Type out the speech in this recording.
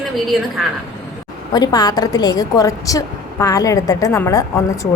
Video ഒന്ന് കാണാം. ഒരു പാത്രത്തിലേക്ക് കുറച്ച് പാലെടുത്തിട്ട് നമ്മൾ ഒന്ന്.